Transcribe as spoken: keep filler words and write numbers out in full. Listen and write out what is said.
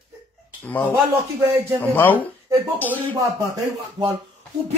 Wa lucky we je me. Egbo ko ri wa baba wa gwa. Ubi.